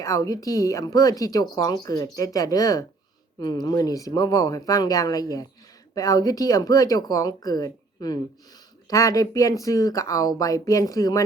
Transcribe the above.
เอาอยู่ที่อำเภอที่เจ้าของเกิดเด้อจ้ะเด้อ มื้อนี้สิมาเว้าให้ฟังอย่างละเอียด ไปเอาอยู่ที่อำเภอเจ้าของเกิด ถ้าได้เปลี่ยนชื่อก็เอาใบเปลี่ยนชื่อมา